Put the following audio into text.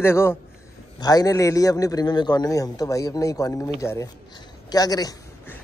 देखो भाई ने ले ली अपनी प्रीमियम इकोनॉमी, हम तो भाई अपने इकोनॉमी में ही जा रहे हैं, क्या करें।